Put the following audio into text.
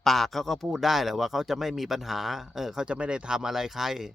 ปากเขาก็พูดได้แหละว่าเขาจะไม่มีปัญหาเขาจะไม่ได้ทำอะไรใคร